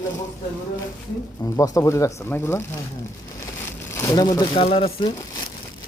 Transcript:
বস্তায় ভরে রাখছি। বস্তা ভরে রাখছেন না এগুলো? হ্যাঁ, এটার মধ্যে কালার আছে।